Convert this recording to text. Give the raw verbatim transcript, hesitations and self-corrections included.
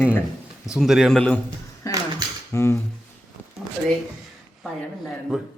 സുന്ദരിയുണ്ടല്ലോ. ആണോ? ഉം. അതെ, പഴമുണ്ടായിരുന്നു.